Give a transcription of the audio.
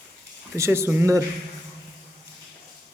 अतिशय सुंदर.